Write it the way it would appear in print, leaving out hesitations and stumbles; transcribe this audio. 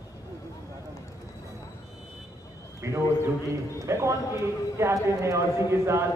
विनोद जो कि मेकॉन के कैप्टन है और इसी के साथ।